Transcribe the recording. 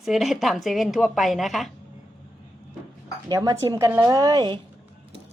ซื้อได้ตามเซเว่นทั่วไปนะคะ เดี๋ยวมาชิมกันเลย